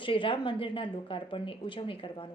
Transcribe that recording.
શ્રી રામ મંદિરના લોકાર્પણની ઉજવણી કરવાનું.